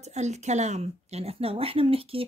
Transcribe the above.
الكلام، يعني أثناء وإحنا بنحكي.